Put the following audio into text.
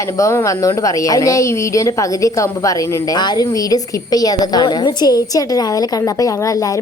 അനുഭവം വന്നോണ്ട് പറയാം. ഞാൻ ഈ വീഡിയോന്റെ പകുതിയൊക്കെ ആകുമ്പോൾ പറയുന്നുണ്ട്, ആരും വീഡിയോ സ്കിപ്പ് ചെയ്യാതെ കാണുക. ഇന്ന് ചേച്ചിയായിട്ട് രാവിലെ കണ്ടപ്പോൾ ഞങ്ങളെല്ലാവരും.